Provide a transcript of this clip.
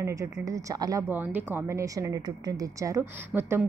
అనేటటువంటిది చాలా బాగుంది. కాంబినేషన్ అనేటటువంటిది ఇచ్చారు. మొత్తం.